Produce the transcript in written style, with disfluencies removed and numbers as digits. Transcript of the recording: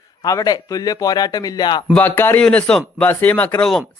അവിടെ തുല്യ പോരാട്ടമില്ല. വക്കാർ യൂനിസും വസീം അക്രവും.